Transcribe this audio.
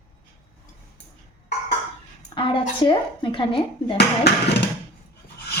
আর আছে এখানে দেখাই।